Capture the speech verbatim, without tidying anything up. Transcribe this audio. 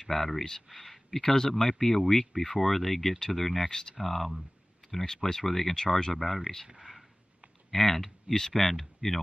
Batteries, because it might be a week before they get to their next um, their next place where they can charge their batteries. And you spend, you know,